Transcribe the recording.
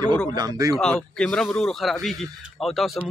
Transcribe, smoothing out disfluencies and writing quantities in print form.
او کیمره ورو ورو خرابېږي او تاسو.